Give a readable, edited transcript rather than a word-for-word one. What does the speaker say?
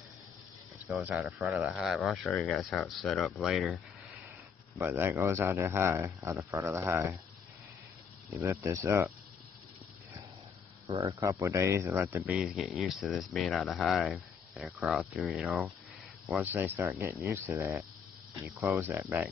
This goes out the front of the hive. I'll show you guys how it's set up later. But that goes out the hive, out the front of the hive. You lift this up for a couple of days and let the bees get used to this being out of the hive. They crawl through, you know. Once they start getting used to that, you close that back.